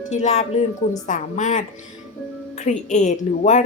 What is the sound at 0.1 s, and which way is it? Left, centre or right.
A woman's voice, left.